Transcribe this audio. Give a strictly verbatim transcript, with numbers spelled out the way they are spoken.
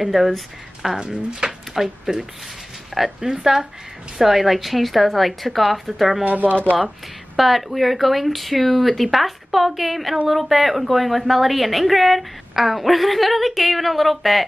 In those um, like boots and stuff. So I like changed those. I like took off the thermal, blah blah. But we are going to the basketball game in a little bit. We're going with Melody and Ingrid. Uh, we're gonna go to the game in a little bit.